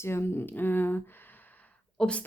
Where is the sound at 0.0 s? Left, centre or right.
Left.